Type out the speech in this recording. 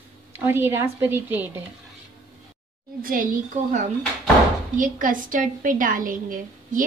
और ये Raspberry red है। जेली को हम ये कस्टर्ड पे डालेंगे। ये।